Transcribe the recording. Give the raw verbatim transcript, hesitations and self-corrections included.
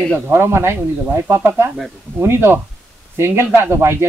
ᱫᱚ ᱫᱷᱚᱨᱚᱢ ᱟᱱᱟᱭ, ᱩᱱᱤ ᱫᱚ ᱵᱟᱭ ᱯᱟᱯ ᱟᱠᱟᱫ, ᱩᱱᱤ ᱫᱚ ᱥᱮᱸᱜᱮᱞ ᱫᱟᱜ ᱫᱚ ᱵᱟᱭ।